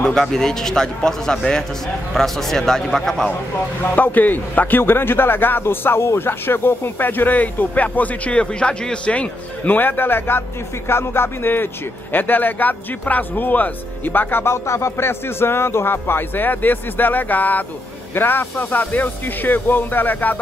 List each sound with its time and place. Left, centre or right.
0.0 s a man's voice: centre
3.9 s a man's voice: left
9.7 s a man's voice: left
14.4 s a man's voice: left